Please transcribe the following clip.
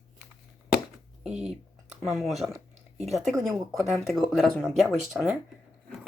I mam ułożone. I dlatego nie układałem tego od razu na białej ścianie.